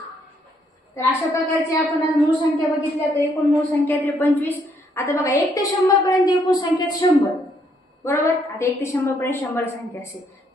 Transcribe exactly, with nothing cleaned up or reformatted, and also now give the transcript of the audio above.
तर अशा प्रकारची आपण आज मूळ संख्या बघितल्या. तर एकूण मूळ संख्या ते पंचवीस. आता बघा, एक ते शंभर पर्यंत एकूण संख्या शंभर, बरोबर? आता एक ते शंभर पर्यंत शंभर संख्या असेल.